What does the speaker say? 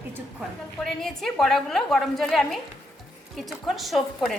কিছুক্ষণ করে নিয়েছি বড়াগুলো গরম জলে আমি কিছুক্ষণ সোপ করে।